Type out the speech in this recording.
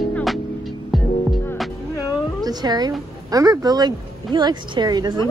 No. The cherry? I remember Bill, he likes cherry, doesn't